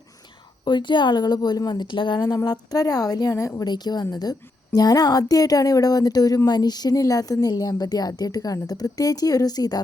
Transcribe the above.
ഒരു ആളുകൾ പോലും വന്നിട്ടില്ല. കാരണം നമ്മൾ അത്ര രാവിലെയാണ് ഇവിടേക്ക് വന്നത്. ഞാൻ ആദ്യമായിട്ടാണ് ഇവിടെ വന്നിട്ട് ഒരു മനുഷ്യനില്ലാത്ത നെല്ലിയാമ്പതി ആദ്യമായിട്ട് കാണുന്നത്. പ്രത്യേകിച്ച് ഈ ഒരു സീതാ.